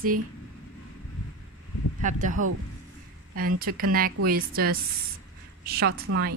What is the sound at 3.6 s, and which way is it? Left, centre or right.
A woman's voice, right.